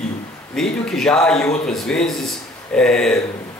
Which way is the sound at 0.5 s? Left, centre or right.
Centre.